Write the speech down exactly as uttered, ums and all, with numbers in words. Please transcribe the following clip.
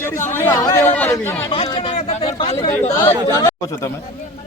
છો તમે.